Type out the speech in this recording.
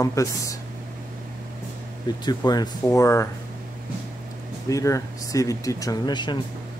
Compass with 2.4 liter CVT transmission.